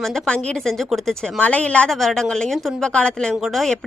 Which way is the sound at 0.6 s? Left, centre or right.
Centre.